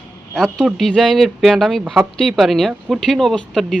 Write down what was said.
এত ডিজাইনের প্যান্ট আমি ভাবতেই পারি না, কঠিন অবস্থার।